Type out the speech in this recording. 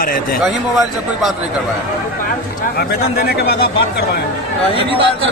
रहे थे? कहीं मोबाइल से कोई बात नहीं करवाया। आवेदन देने के बाद आप बात करवाएं? कहीं मोबाइल से।